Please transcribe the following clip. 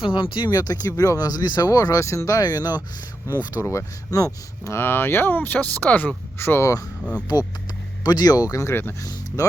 Тім я такі бревна з ліса вожу, а сіндаю і на муфту рве. Ну, а я вам зараз скажу, що по ділу конкретно. Давай.